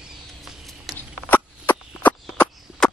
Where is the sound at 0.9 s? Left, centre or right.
Left.